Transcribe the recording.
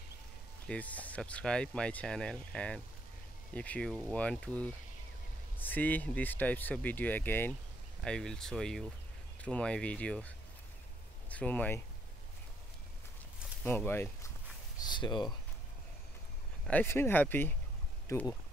Please subscribe my channel, and if you want to see these types of video again, I will show you through my videos, through my mobile. So I feel happy to.